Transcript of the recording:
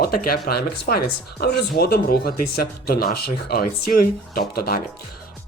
Таке Primex Finance, а вже згодом рухатися до наших цілей, тобто далі.